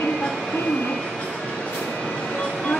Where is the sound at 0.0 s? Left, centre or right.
Centre.